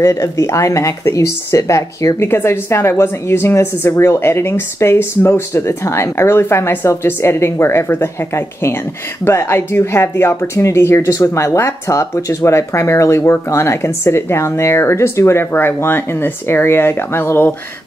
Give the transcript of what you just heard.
Rid of the iMac that used to sit back here because I just found I wasn't using this as a real editing space most of the time. I really find myself just editing wherever the heck I can. But I do have the opportunity here just with my laptop, which is what I primarily work on. I can sit it down there or just do whatever I want in this area. I got my little